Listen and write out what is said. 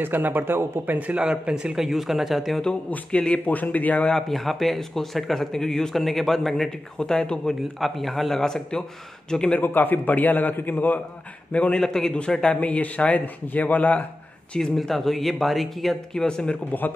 करना पड़ता है। ओप्पो पेंसिल, अगर पेंसिल का यूज़ करना चाहते हो तो उसके लिए पोर्शन भी दिया हुआ है, आप यहाँ पे इसको सेट कर सकते हैं, क्योंकि यूज़ करने के बाद मैग्नेटिक होता है तो वो आप यहाँ लगा सकते हो, जो कि मेरे को काफ़ी बढ़िया लगा, क्योंकि मेरे को नहीं लगता कि दूसरे टैब में ये शायद ये वाला चीज़ मिलता, तो ये बारीकियत की वजह से मेरे को बहुत।